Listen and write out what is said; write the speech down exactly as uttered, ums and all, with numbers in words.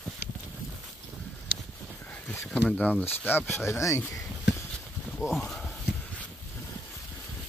Just coming down the steps, I think. Whoa.